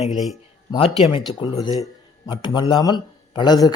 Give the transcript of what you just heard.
மாற்றி அமைத்துக் கொள்வது மட்டுமல்லாமல் பலது.